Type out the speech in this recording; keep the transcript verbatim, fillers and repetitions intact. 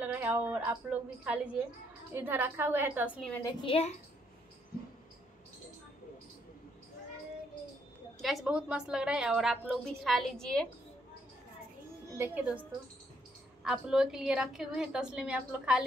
लग रहा है और आप लोग भी खा लीजिए। इधर रखा हुआ है तसली में, देखिए गाइस बहुत मस्त लग रहा है और आप लोग भी खा लीजिए। देखिए दोस्तों, आप लोगों के लिए रखे हुए हैं तसले में, आप लोग खा।